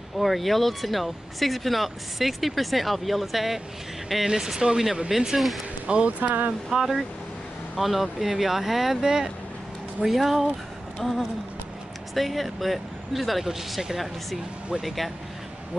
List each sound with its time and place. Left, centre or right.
0.2 s speech: centre
4.3 s speech: centre
5.9 s speech: right
6.7 s speech: centre